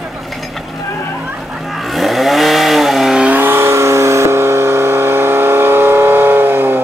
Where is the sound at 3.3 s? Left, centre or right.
Right.